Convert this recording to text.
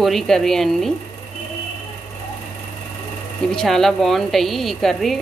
Puri curry అండి. ఇవి చాలా బాగుంటాయి. ఈ కర్రీ.